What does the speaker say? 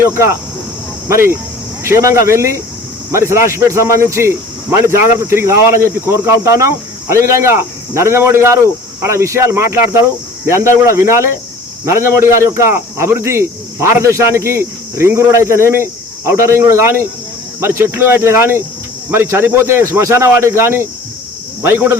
యొక్క మరి క్షేమంగా వెళ్ళి మరి సదాశివపేట సంబంధించి మళ్ళీ జాగ్రత్త తిరిగి రావాలని చెప్పి కోరుకుంటున్నాం. అదేవిధంగా నరేంద్ర మోడీ గారు అలా విషయాలు మాట్లాడతారు, మీ అందరూ కూడా వినాలి. నరేంద్ర మోడీ గారి యొక్క అభివృద్ధి భారతదేశానికి రింగ్ రోడ్ అయితేనేమి, outer ring road కానీ, మరి చెట్లు అయితే కానీ, మరి చనిపోతే శ్మశాన వాటికి కానీ, వైకుంఠ.